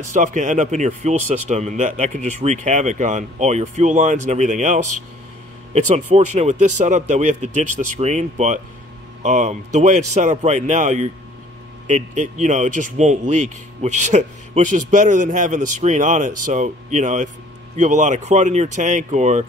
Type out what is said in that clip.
Stuff can end up in your fuel system, and that can just wreak havoc on all your fuel lines and everything else. It's unfortunate with this setup that we have to ditch the screen, but the way it's set up right now, it just won't leak, which is better than having the screen on it. So, you know, if you have a lot of crud in your tank or